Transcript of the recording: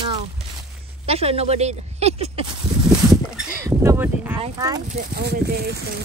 No. That's why nobody I think that over there is some.